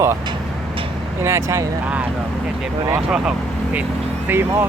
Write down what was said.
เหรอ ไม่น่าใช่นะ บ้าหรอกไม่ใช่เจ็ดโมง ผิด 4 โมง.